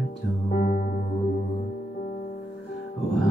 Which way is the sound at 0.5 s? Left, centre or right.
Left.